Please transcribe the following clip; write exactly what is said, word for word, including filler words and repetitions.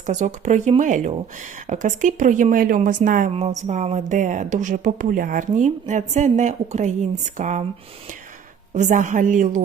Казок про Ємелю. Казки про Ємелю ми знаємо з вами, де дуже популярні. Це не українська взагалі.